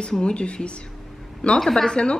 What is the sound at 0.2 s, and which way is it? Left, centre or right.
Speech, left.